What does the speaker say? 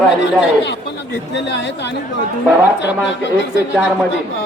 राहिलेले आहेत. आपण घेतलेले आहेत आणि प्रभाग क्रमांक 1 ते 4 मधील.